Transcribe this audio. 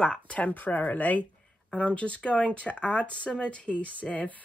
Flat temporarily, and I'm just going to add some adhesive.